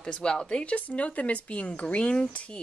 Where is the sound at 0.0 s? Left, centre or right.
Centre.